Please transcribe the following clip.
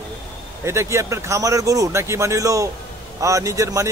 এটা কি আপনার খামারের গরু নাকি মানে হলো নিজের মানে?